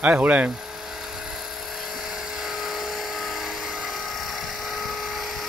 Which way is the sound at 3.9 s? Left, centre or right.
Centre.